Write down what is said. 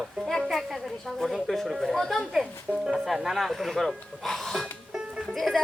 একটা একটা করে সকলে। প্রথম তুই শুরু করে। প্রথম তে। আচ্ছা, না না, শুরু করো। যে।